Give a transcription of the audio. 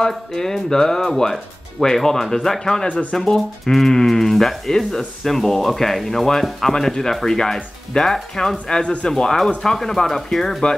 In the what? Wait, hold on. Does that count as a symbol? That is a symbol. Okay, you know what? I'm gonna do that for you guys. That counts as a symbol. I was talking about up here, but